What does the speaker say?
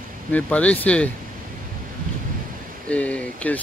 Me parece que el